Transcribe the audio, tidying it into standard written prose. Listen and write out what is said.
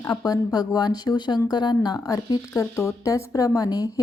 आपण भगवान शिवशंकरांना अर्पित करतो, त्याचप्रमाणे.